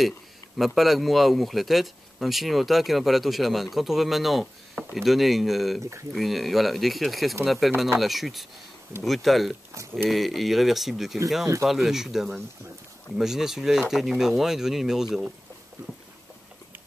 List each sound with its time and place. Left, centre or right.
0.7 s speech: centre